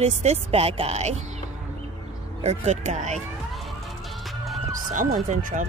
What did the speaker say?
Is this bad guy? Or good guy? Someone's in trouble.